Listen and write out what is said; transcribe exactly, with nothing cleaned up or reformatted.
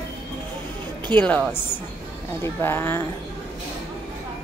Kilos. Ah, diba?